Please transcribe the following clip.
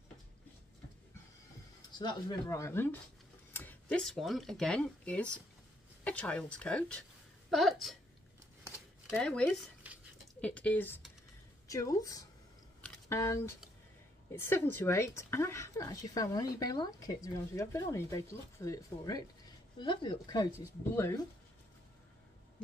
So that was River Island. This one, again, is a child's coat, but bear with, it is Joules, and it's 7 to 8, and I haven't actually found one on eBay like it, to be honest with you. I've been on eBay to look for it. Lovely little coat, it's blue.